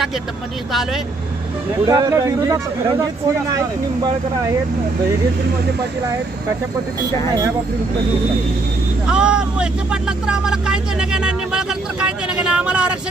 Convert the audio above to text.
गेटअपमध्ये इथं आलोय. पुढे रणजित सिंह नाईक निंबाळकर आहेत, धैर्यशील मोहिते पाटील आहेत, कशा पद्धतीने त्यांना ह्या बाबतीत उत्तर देऊ? अहो, मोहिते पाटला तर आम्हाला काय देणं घेणं, निंबाळकर तर काय देणं घेणं, आम्हाला आरक्षण.